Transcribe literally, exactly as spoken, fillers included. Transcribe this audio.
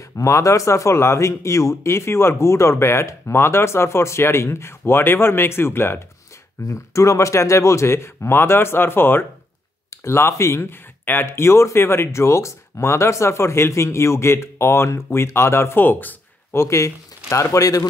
Mothers are for loving you if you are good or bad, mothers are for sharing whatever makes you glad. Two নম্বর স্ট্যাঞ্জায় বলছে, Mothers are for laughing at your favourite jokes, mothers are for helping you get on with other folks. Okay, তারপরে দেখুন।